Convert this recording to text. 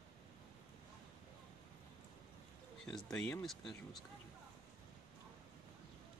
Сейчас доем и скажу, скажи.